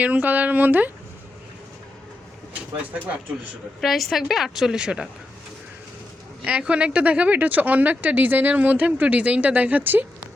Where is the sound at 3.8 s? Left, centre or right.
Centre.